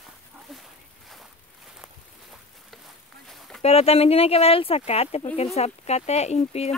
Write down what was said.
Pero también tiene que ver el zacate, porque el zacate impide.